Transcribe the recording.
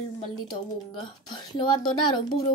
Maldito Bunga. Lo abandonaron, pobre.